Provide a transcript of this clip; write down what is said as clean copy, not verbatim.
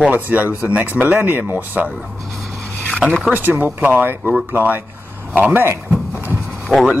Equality over the next millennium or so. And the Christian will reply, Amen. Or at